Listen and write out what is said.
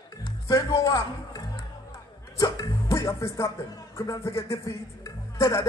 So you know what happened? So we have to stop them. Criminals forget defeat. Dead.